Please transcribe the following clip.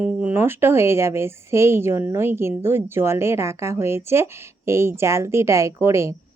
নষ্ট হয়ে যাবে। সেই জন্যই কিন্তু জলে রাখা হয়েছে এই জালতিটায় করে।